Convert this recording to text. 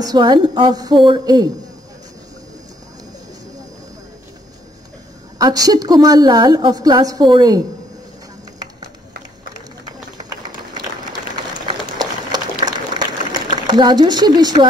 1 of 4A. Akshit Kumar Lal of class 4A. Rajoshi Bishwas.